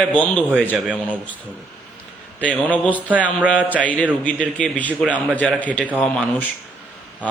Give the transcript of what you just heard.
বন্ধ হয়ে যাবে, এমন অবস্থা হবে। তাই এমন অবস্থায় আমরা চাইলে রুগীদেরকে, বিশেষ করে আমরা যারা খেটে খাওয়া মানুষ,